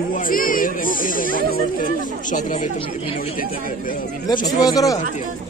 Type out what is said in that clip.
Por edhe banorë të fshatrave të minoriteteve, fshatrave të tjerë.